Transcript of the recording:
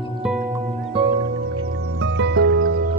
(no speech)